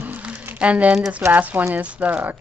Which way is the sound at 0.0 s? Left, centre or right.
Right.